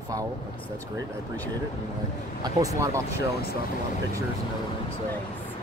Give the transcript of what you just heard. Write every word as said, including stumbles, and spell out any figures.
Follow. That's, that's great. I appreciate it. And I, I post a lot about the show and stuff, a lot of pictures and everything. So. Nice.